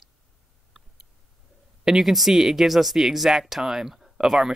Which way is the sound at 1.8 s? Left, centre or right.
Centre.